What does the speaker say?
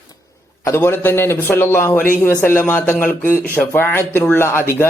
അതുപോലെ തന്നെ നബി സല്ലല്ലാഹു അലൈഹി വസല്ലമ തങ്ങൾക്ക് ഷഫാഅത്തിനുള്ള അധികാരം.